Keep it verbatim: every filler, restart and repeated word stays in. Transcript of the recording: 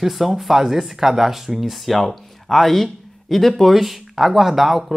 Inscrição, fazer esse cadastro inicial aí e depois aguardar o